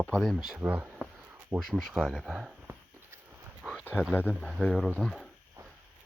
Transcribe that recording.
Kapalıymış. Bura uçmuş galiba. Terledim ve yoruldum.